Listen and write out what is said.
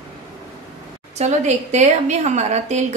चलो देखते हैं अभी हमारा तेल।